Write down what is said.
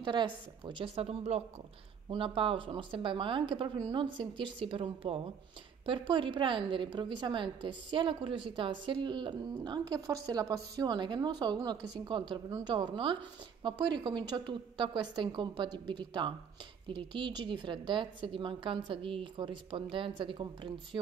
Interesse, poi c'è stato un blocco, una pausa, uno stand-by, ma anche proprio il non sentirsi per un po', per poi riprendere improvvisamente sia la curiosità, sia anche forse la passione, che non lo so, uno che si incontra per un giorno, ma poi ricomincia tutta questa incompatibilità di litigi, di freddezze, di mancanza di corrispondenza, di comprensione.